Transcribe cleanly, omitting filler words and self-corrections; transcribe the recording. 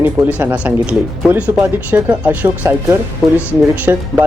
पोलिसांना सांगितले. पोलीस उपाधीक्षक अशोक सायकर, पोलीस निरीक्षक.